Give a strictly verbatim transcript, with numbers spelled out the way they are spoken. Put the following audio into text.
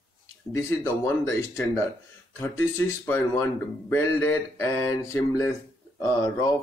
This is the one, the standard thirty-six point one welded and seamless uh, rough.